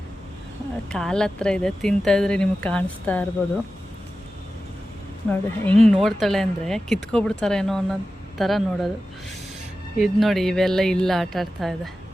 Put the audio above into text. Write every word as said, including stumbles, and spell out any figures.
ಕಾಲ ಹತ್ರ ಇದೆ, ತಿಂತಾಯಿದ್ರೆ ನಿಮ್ಗೆ ಕಾಣಿಸ್ತಾ ಇರ್ಬೋದು. ನೋಡಿ, ಹೆಂಗೆ ನೋಡ್ತಾಳೆ ಅಂದರೆ ಕಿತ್ಕೊಬಿಡ್ತಾರೇನೋ ಅನ್ನೋ ಥರ ನೋಡೋದು. ಇದು ನೋಡಿ, ಇವೆಲ್ಲ ಇಲ್ಲ ಆಟ ಆಡ್ತಾ ಇದೆ.